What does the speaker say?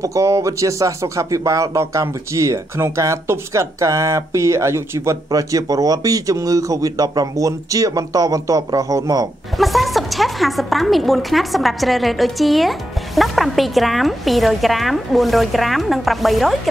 បករណ៍វិទ្យាសាស្ត្រសុខាភិបាលដល់កម្ពុជាក្នុងការទប់ស្កាត់ការពារអាយុជីវិតប្រជាពលរដ្ឋពីជំងឺ Covid-19 ជាបន្តបន្ទាប់រហូតមក។ ម្សៅស៊ុប Chef 55 មាន4ខ្នាតសម្រាប់ជ្រើសរើសដូចជា17ក្រាម200ក្រាម400ក្រាមនិង800។